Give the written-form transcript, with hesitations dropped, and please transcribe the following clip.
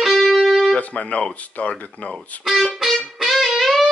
That's my notes, target notes.